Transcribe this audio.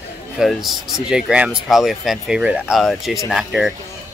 Because CJ Graham is probably a fan favorite Jason actor.